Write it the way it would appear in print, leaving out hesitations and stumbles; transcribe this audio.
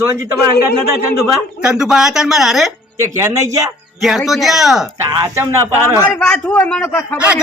સોનજી તમારા અંગાત નતા ચંદુભા? ચંદુભા હતા ને મારા હારે. તે ઘેર નહીં ગયા? ઘેર તો જ્યાં. તાચમ ના પાર. તમારી વાત હોય, મને કોઈ ખબર.